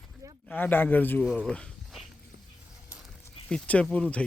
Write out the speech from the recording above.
આ ડાંગર જુઓ, હવે પિક્ચર પૂરું થઈ.